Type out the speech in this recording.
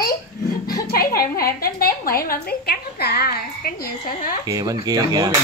Thấy thèm thèm tém tém miệng là biết cắn hết à, cắn nhiều sợ hết. Kìa bên kia kìa.